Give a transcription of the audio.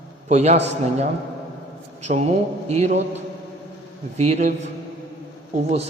Пояснення, чому Ірод вірив у